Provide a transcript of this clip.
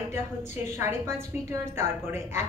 এটা হচ্ছে 5.5 মিটার, তারপরে 1